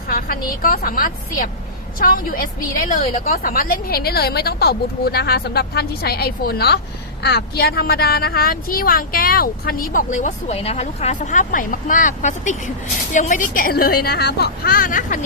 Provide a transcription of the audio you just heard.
ค่ะคันนี้ก็สามารถเสียบช่อง USB ได้เลย แล้วก็สามารถเล่นเพลงได้เลย ไม่ต้องต่อบลูทูธนะคะสำหรับท่านที่ใช้ iPhone เนาะ เกียร์ธรรมดานะคะ ที่วางแก้ว คันนี้บอกเลยว่าสวยนะคะ ลูกค้าสภาพใหม่มากๆพลาสติก ยังไม่ได้แกะเลยนะคะเบาะผ้านะคัน